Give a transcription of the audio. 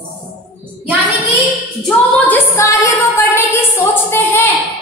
यानी कि जो वो जिस कार्य को करने की सोचते हैं।